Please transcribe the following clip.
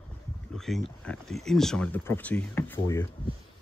Looking at the inside of the property for you.